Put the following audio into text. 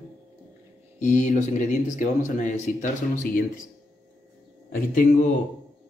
Y los ingredientes que vamos a necesitar son los siguientes. Aquí tengo